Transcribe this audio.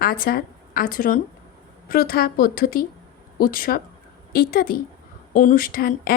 আচার আচরণ, প্রথা পদ্ধতি, উৎসব ইত্যাদি অনুষ্ঠান।